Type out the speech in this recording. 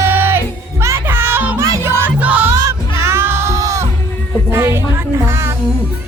ยมาเท่ามาอยู่สมเก่า ใจมันหัก